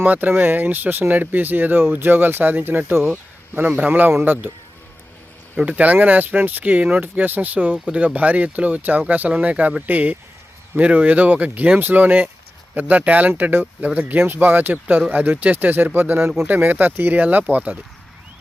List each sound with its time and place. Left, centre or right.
0.0 s speech: right
5.5 s speech: right
16.5 s speech: right
17.2 s speech: right